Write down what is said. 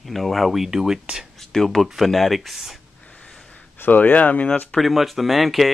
You know how we do it, Steelbook Fanatics. So yeah, I mean, that's pretty much the Mancave.